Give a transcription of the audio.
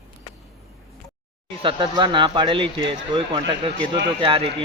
સતત વાર ના પાડેલી છે, તોય કોન્ટ્રાક્ટર કીધું હતું કે આ રીતે.